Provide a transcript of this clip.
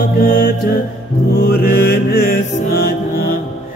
තොරණ සදා.